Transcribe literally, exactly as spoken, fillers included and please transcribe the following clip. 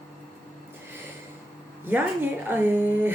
Yani e,